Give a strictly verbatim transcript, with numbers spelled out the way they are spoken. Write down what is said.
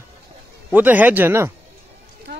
वो तो हेज है ना।